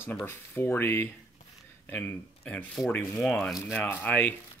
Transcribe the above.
Number 40 and 41. Now, I